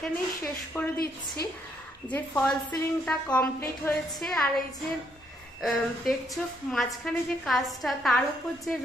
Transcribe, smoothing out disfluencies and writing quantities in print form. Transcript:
এখানেই শেষ করে দিচ্ছি। যে ফল সিলিংটা কমপ্লিট হয়েছে, আর এই যে দেখছো মাঝখানে যে কাজটা, তার উপর যে